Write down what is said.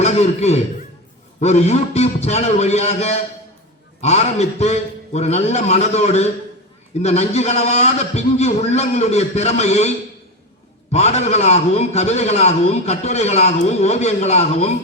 உலகிற்கு ஒரு YouTube channel வழியாக ஆரம்பித்து ஒரு நல்ல மனதோடு இந்த நஞ்சு கலவாத பிஞ்சு உள்ளங்களுடைய திறமையை பாடல்களாகவும் கவிதைகளாகவும் கட்டுரைகளாகவும் ஓவியங்களாகவும்.